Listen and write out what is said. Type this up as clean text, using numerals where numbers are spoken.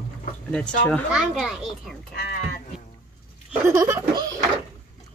That's true. I'm gonna eat him too.